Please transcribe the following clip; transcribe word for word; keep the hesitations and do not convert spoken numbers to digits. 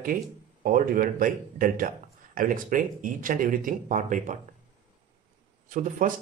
K all divided by delta. I will explain each and everything part by part. So the first